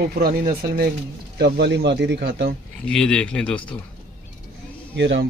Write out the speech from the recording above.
वो पुरानी नस्ल में एक टब वाली मादी दिखाता हूँ। ये देख लें दोस्तों। ये राम।